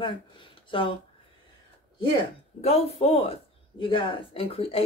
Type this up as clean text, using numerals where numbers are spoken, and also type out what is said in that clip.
Okay? So, yeah, go forth, you guys, and create.